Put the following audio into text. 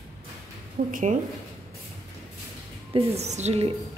Okay. This is really,